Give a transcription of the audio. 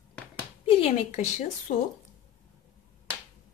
1 yemek kaşığı su.